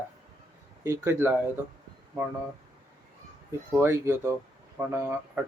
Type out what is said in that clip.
એક જ લાવ્યો હતો, પણ એ ખોવાઈ ગયો હતો, પણ.